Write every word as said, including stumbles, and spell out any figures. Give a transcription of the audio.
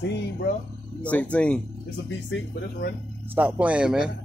Bro. You know, sixteen. It's a V six, but it's running. Stop playing, man.